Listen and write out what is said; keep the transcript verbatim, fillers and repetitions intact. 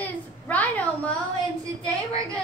Is Rhino Mo, and today we're going